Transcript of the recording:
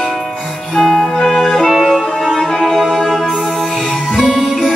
아뇨. 네가.